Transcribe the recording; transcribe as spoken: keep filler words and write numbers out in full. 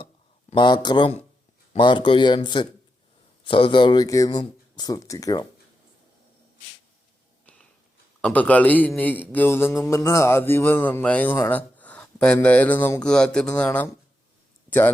Markram, Marco Jansen south ആഫ്രിക്കയിൽ നിന്നും ശ്രദ്ധിക്കണം. അപ്പോൾ കളി ഇനി ഗൗതം ഗംഭീറിന്റെ അതീവ നിർണായകമാണ്. അപ്പം എന്തായാലും നമുക്ക് കാത്തിരുന്ന് കാണാം.